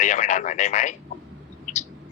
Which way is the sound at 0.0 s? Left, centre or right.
Left.